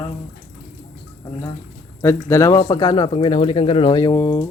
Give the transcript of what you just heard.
Ano na? Dala mo pagka ano, pag may nahuli kang gano'n, no, yung